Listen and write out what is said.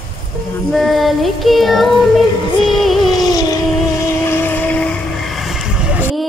مالك يوم الدين.